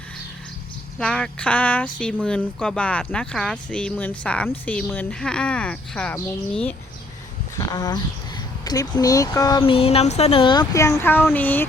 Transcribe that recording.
ราคา40,000กว่าบาทนะคะ43,000 45,000ค่ะ มุมนี้ ค่ะ คลิปนี้ก็มีนำเสนอเพียงเท่านี้